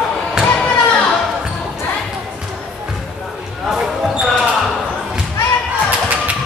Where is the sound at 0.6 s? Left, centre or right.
Centre.